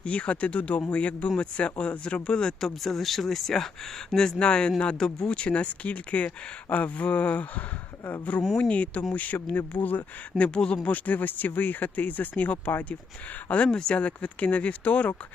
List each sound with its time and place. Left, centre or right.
0.0 s speech: left
10.3 s speech: centre
10.8 s speech: left
13.7 s speech: centre